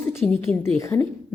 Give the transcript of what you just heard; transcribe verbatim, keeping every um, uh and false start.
চিনি কিন্তু এখানে।